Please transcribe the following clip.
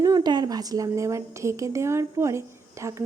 ওটা আর ভাজলাম না। এবার ঢেকে দেওয়ার পরে ঢাকনা।